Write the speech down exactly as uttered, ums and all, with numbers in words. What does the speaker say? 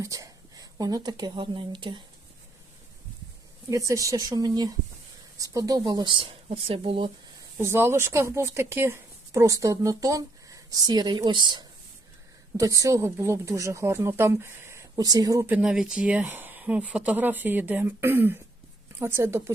Воно таке гарненьке. І це ще, що мені сподобалось, оце було у залишках був такий, просто однотон сірий. Ось до цього було б дуже гарно. Там у цій групі навіть є фотографії, де оце, допустимо,